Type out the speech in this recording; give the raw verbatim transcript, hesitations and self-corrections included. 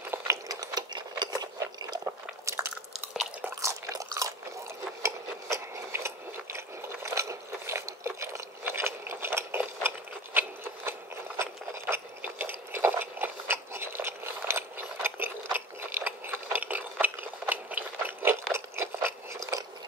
(no speech)